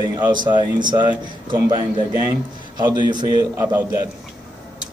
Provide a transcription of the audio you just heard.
Outside, inside, combine the game. How do you feel about that?